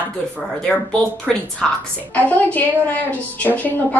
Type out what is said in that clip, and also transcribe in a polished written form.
good for her. They're both pretty toxic. I feel like Diego and I are just drifting apart.